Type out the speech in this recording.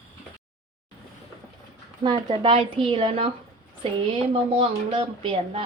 น่าจะได้ที่แล้วเนาะสีมะม่วงเริ่มเปลี่ยนละ